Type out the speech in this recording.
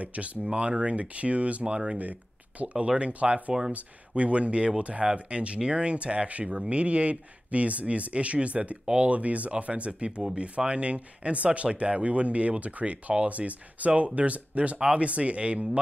Just monitoring the queues, monitoring the alerting platforms. We wouldn't be able to have engineering to actually remediate these issues that all of these offensive people would be finding and such like that. We wouldn't be able to create policies. So there's obviously a